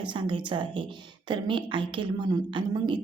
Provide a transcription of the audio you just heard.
सांगायचं आहे तर मी ऐकेल म्हणून. आणि मग.